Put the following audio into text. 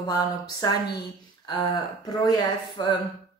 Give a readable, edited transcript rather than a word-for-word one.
Psaní, projev.